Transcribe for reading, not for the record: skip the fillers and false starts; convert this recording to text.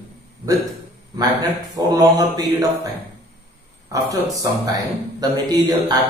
with magnet for longer period of time. After some time, the material